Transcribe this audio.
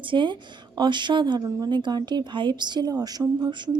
অসাধারণ, মানে গানটির ভাইবস ছিল অসম্ভব সুন্দর।